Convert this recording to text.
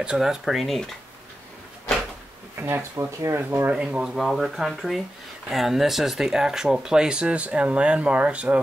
So that's pretty neat. Next book here is Laura Ingalls Wilder Country, and this is the actual places and landmarks of